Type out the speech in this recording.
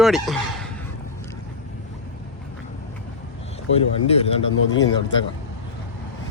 പരിപാടി. ഒരു വണ്ടി വരുന്നുണ്ട്, ഒന്ന് ഒതുങ്ങി നിർത്തേക്കാം.